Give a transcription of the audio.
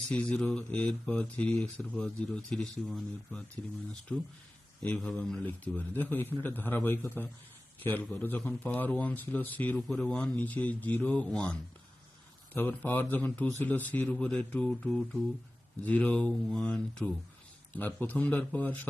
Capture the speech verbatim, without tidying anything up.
C zero এর power three x এর power zero three C one এর power three minus two এইভাবে আমরা লিখতে পারি। দেখো, এখানে একটা ধারাবাহিকতা খেয়াল করো। যখন পাওয়ার ওয়ান ছিল, সির উপরে ওয়ান, নিচে জিরো ওয়ান। তারপর পাওয়ার যখন টু ছিল, সির উপরে two two two zero one two। আর প্রথমটার পাওয়ার।